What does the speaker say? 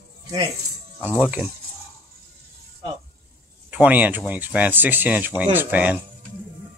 Hey. I'm looking. Oh. 20-inch wingspan, 16-inch wingspan.